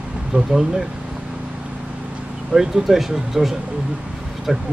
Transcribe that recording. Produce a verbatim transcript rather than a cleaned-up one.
Do dolnych. No i tutaj się w takim